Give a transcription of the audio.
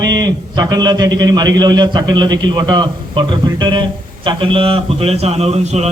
आम्ही चाकणला त्या ठिकाणी मार्गी लावल्या. चाकणला देखील वॉटर फिल्टर आहे. चाकणला पुतळ्याचा अनावरण सोहळा.